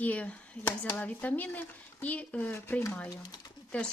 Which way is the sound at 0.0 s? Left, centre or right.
Left.